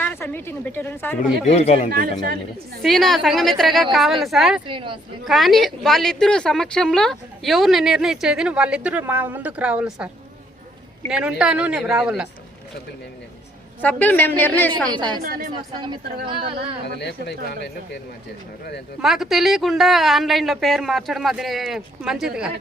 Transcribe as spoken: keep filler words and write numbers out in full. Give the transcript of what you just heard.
Meeting పెట్టి రెండు సార్లు. ఇప్పుడు మీకు ఎవరు కావాలనుకుంటున్నారు మీరు? సీనా సంఘమిత్రగా కావాలి సార్. కానీ వాళ్ళిద్దరూ సమక్షంలో ఎవరిని నిర్ణయించేది వాళ్ళిద్దరూ మా ముందుకు రావాలి సార్. నేను ఉంటాను, నేను రావాల. సభ్యులు మేము నిర్ణయిస్తాం సార్. మాకు తెలియకుండా ఆన్లైన్లో పేరు మార్చడం అది మంచిది కాదు.